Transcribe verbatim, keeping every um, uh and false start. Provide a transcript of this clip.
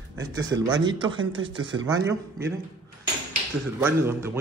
Este es el bañito, gente. Este es el baño, miren. Este es el baño donde voy.